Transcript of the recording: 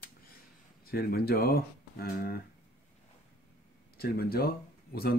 제일 먼저 우선.